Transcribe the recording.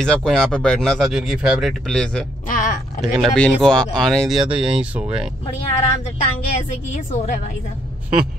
सबको यहाँ पे बैठना था जो इनकी फेवरेट प्लेस है। हाँ, लेकिन अभी इनको आने नहीं दिया तो यहीं सो गए। बढ़िया आराम से टांगे ऐसे किए सो रहे भाई साहब।